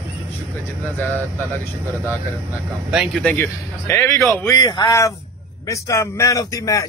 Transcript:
शुक्र, जितना ज़्यादा ताला का शुक्र अदा करें उतना कम। Thank you, thank you. Here we go. We have Mr. Man of the Match.